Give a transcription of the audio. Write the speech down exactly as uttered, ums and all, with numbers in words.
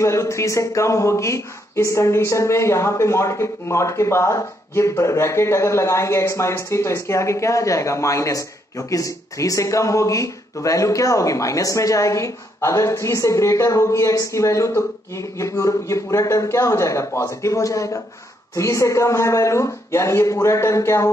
Value three से कम होगी, इस कंडीशन में यहाँ पे मॉड के मॉड के बाद ये ब्रैकेट अगर लगाएंगे x minus three तो इसके आगे क्या आ जाएगा, माइनस, क्योंकि थ्री से कम होगी तो वैल्यू क्या होगी, माइनस में जाएगी। अगर थ्री से ग्रेटर होगी x की वैल्यू तो ये ये पूरा ये पूरा टर्म क्या हो जाएगा, पॉजिटिव हो जाएगा। थ्री से कम है वैल्यू यानी ये पूरा टर्म क्या हो।